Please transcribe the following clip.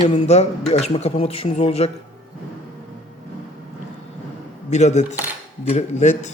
Yanında bir açma kapama tuşumuz olacak. Bir adet bir led.